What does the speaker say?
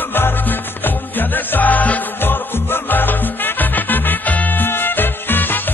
Al mar, cumbia de sal, rumor junto al mar.